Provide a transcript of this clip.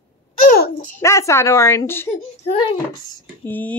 Orange. That's not orange. Orange.